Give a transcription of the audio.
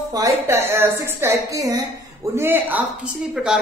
5-6 type की हैं, उन्हें आप किसी भी प्रकार।